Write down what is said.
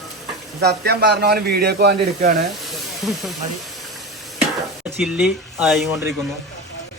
സത്യം പറഞ്ഞവന് വീഡിയോക്ക് വേണ്ടി എടുക്കുകയാണ്. ചില്ലി ആയിക്കൊണ്ടിരിക്കുന്നു.